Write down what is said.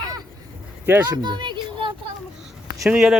Gel şimdi. Şimdi gel.